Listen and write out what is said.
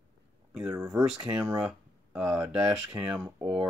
Either reverse camera, dash cam, or